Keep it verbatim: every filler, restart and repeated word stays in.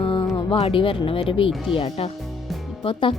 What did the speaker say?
വാടി വരണ വരെ വെയിറ്റ് ചെയ്യാം കേട്ടോ. ഇപ്പോൾ.